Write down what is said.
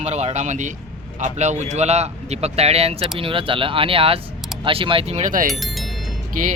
Number वार्डामध्ये आपलं उज्ज्वला दीपक तायडे यांचं बिनविरोध झालं आणि आज अशी माहिती मिळत आहे की.